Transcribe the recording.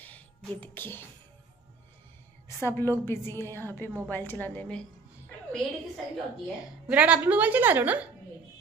ये देखिए सब लोग बिजी हैं यहाँ पे मोबाइल चलाने में। मेड की सैलरी होती है। विराट आप भी मोबाइल चला रहे हो ना?